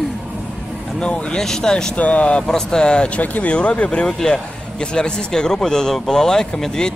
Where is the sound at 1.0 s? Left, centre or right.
Left.